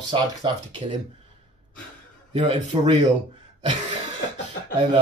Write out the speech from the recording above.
Sad because I have to kill him. You know, and for real. And